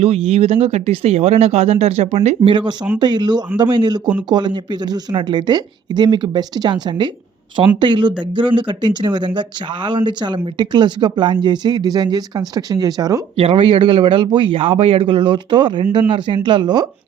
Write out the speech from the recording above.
ఈ విధంగా కట్టిస్తే ఎవరైనా కాదంటారు చెప్పండి. మీరు ఒక సొంత ఇల్లు, అందమైన ఇల్లు కొనుక్కోవాలని చెప్పి ఎదురు చూస్తున్నట్లయితే ఇదే మీకు బెస్ట్ ఛాన్స్ అండి. సొంత ఇల్లు దగ్గరుండి కట్టించిన విధంగా చాలా అంటే చాలా మెటిక్యులస్గా ప్లాన్ చేసి, డిజైన్ చేసి కన్స్ట్రక్షన్ చేశారు. 20 అడుగుల వెడల్పు, 50 అడుగుల లోతుతో 2.5 సెంట్లలో.